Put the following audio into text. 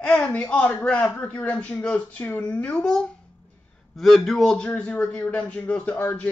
And the autographed rookie redemption goes to Newble. The dual jersey rookie redemption goes to RJ